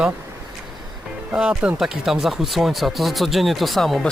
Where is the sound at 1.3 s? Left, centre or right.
Centre.